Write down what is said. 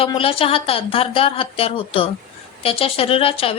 मुलाच्या हातात धारदार हत्यार होतं. त्याच्या शरीराच्या.